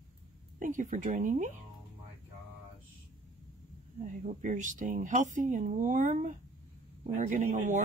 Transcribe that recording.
Thank you for joining me. Oh my gosh. I hope you're staying healthy and warm. We're getting a warm.